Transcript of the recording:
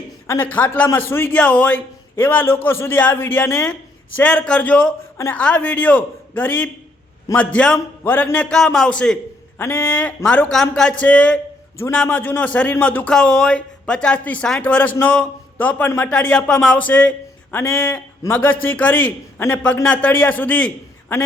અને ખાટલામાં સૂઈ ગયા હોય એવા લોકો સુધી આ વિડીયાને શેર કરજો અને આ વિડીયો ગરીબ મધ્યમ વર્ગને કામ આવશે. અને મારું કામકાજ છે, જૂનામાં જૂનો શરીરમાં દુખાવો હોય 50થી 60 વર્ષનો તો પણ મટાડી આપવામાં આવશે અને મગજથી કરી અને પગના તળિયા સુધી અને.